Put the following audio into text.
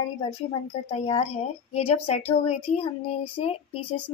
हमारी बर्फ़ी बनकर तैयार है। ये जब सेट हो गई थी हमने इसे पीसेस।